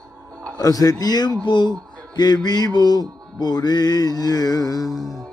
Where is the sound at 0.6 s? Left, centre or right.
Left.